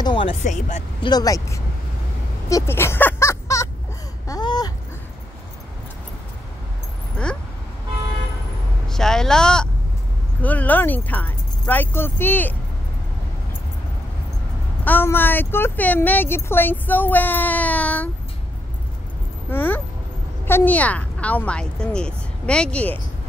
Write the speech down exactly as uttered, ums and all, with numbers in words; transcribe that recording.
Don't want to say, but you look like Fifi. Ah. Huh? Shiloh, good learning time. Right, Goofy? Oh my, Goofy and Maggie playing so well. Huh? Penia, oh my goodness. Maggie.